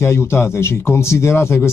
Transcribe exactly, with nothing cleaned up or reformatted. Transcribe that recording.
Aiutateci, considerate questa.